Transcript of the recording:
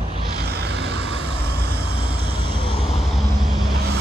(no speech)